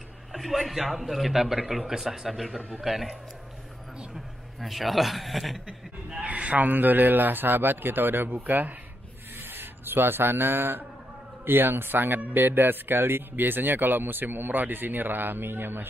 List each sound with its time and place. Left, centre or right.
0.3 s a man's voice: centre
4.6 s a man's voice: centre
5.7 s speech: centre; by 15.9 s right